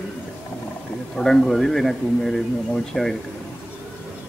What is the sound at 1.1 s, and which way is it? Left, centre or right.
A man's voice, centre.